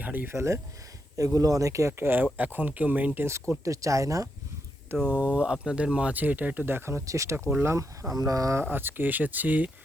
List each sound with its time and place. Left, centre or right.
0.0 s a sound: right
0.3 s speech: right
1.1 s speech: right
1.9 s speech: right
3.2 s speech: right
3.6 s speech: right
4.9 s speech: right
6.7 s speech: right
7.0 s speech: right
8.1 s speech: right
8.6 s speech: right